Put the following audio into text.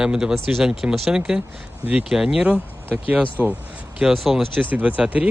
Маємо для вас свіженькі машинки, дві Kia Niro та Kia Soul. Kia Soul у нас чистий 20 рік.